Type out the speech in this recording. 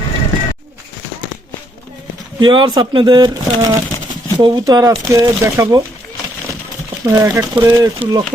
Viewers, আপনাদের কবুতর আজকে দেখাবো, আপনারা এক এক করে একটু লক্ষ্য।